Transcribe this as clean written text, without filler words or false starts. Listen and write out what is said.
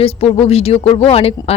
Dress পরবো, video করব, অনেক।